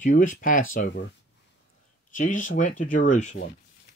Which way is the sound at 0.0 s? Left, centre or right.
Left.